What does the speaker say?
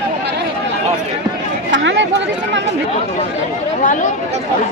कहाँ में बोल रही थी मामा?